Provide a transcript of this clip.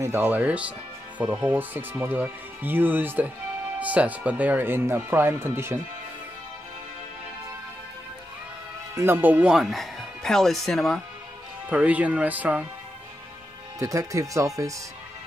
$20 for the whole six modular used sets, but they are in prime condition. Number 1, Palace Cinema, Parisian Restaurant, Detective's Office,